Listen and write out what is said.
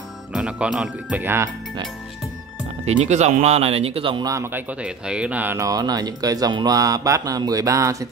Đó là con Onkyo X7A. Đấy. Thì những cái dòng loa này là những cái dòng loa mà các anh có thể thấy là nó là những cái dòng loa bass 13 cm.